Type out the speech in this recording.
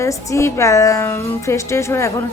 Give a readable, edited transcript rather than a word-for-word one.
এসেছি ফ্রেশ ট্রেশ হয়ে এখন।